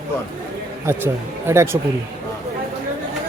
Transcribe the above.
আচ্ছা, এটা 120।